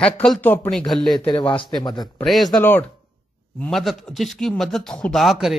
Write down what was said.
हैकल तो अपनी घल्ले तेरे वास्ते मदद। Praise the Lord. मदद, जिसकी मदद खुदा करे।